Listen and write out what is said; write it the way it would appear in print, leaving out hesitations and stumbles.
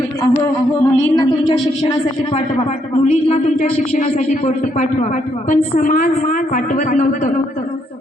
अहो, मुलींना तुमच्या शिक्षणासाठी पाठवा, मुलींना तुमच्या शिक्षणासाठी पाठवा, पण समाज पाठवत नव्हतं.